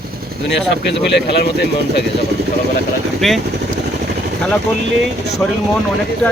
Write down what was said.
দুনিয়ার সব কিছু ভুলে খেলার মধ্যে মন থাকে যখন সকালবেলা খেলা করি। আপনি খেলা করলেই শরীর মন অনেকটা।